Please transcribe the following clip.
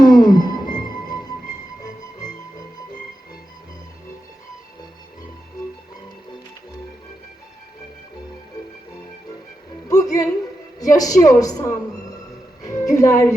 Bugün yaşıyorsam güler.